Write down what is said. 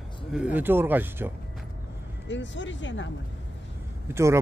이쪽으로 가시죠. 여기 소리재 나무. 이쪽으로.